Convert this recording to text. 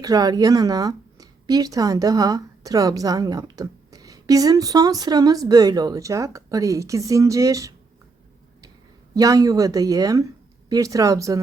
Tekrar yanına bir tane daha trabzan yaptım. Bizim son sıramız böyle olacak. Araya iki zincir. Yan yuvadayım. Bir trabzanı.